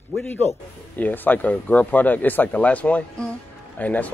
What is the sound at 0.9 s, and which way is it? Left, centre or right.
A man's voice, left.